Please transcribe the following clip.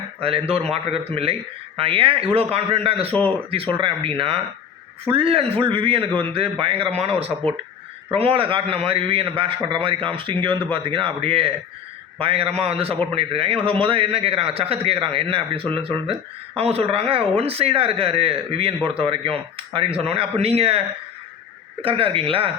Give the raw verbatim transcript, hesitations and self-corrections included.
அதில் எந்த ஒரு மாற்று கருத்தும் இல்லை. நான் ஏன் இவ்வளோ கான்ஃபிடென்ட்டாக இந்த ஷோ பற்றி சொல்கிறேன் அப்படின்னா, full and full விவியனுக்கு வந்து பயங்கரமான ஒரு சப்போர்ட். ப்ரொமோவில் காட்டின மாதிரி விவியனை பேஷ் பண்ணுற மாதிரி காமிச்சிட்டு இங்கே வந்து பார்த்தீங்கன்னா அப்படியே பயங்கரமாக வந்து சப்போர்ட் பண்ணிட்டு இருக்காங்க. ஸோ முதல் என்ன கேட்குறாங்க, சகத் கேட்குறாங்க என்ன அப்படின்னு சொல்லி சொல்லிட்டு அவங்க சொல்கிறாங்க, ஒன் சைடாக இருக்கார் விவியன் பொறுத்த வரைக்கும் அப்படின்னு சொன்னோடனே, அப்போ நீங்கள் கரெக்டாக இருக்கீங்களா?